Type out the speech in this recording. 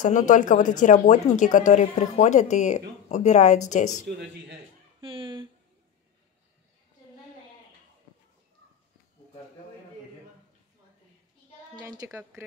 Но только вот эти работники, которые приходят и убирают здесь. Гляньте, как.